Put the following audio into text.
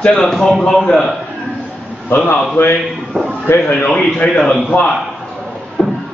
这个空空的很好推，可以很容易推得很快。